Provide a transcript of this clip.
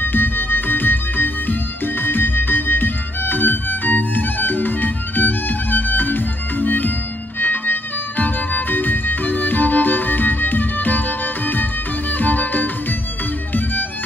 (no speech)